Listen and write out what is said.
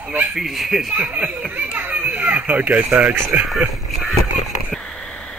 I'm not feeding it. Okay, thanks.